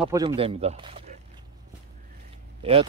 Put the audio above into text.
덮어주면 됩니다.